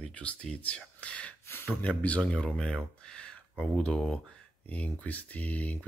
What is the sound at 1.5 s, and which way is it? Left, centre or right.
Speech, left.